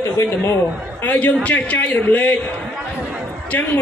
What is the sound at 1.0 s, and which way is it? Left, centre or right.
A woman's voice, left.